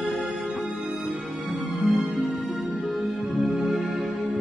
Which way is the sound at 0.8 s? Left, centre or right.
Right.